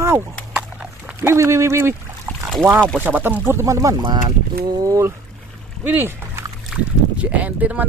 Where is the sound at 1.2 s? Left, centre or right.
Right.